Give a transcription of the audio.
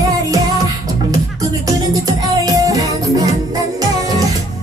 아리야 꿈을 꾸는 듯한 area. 나나나나.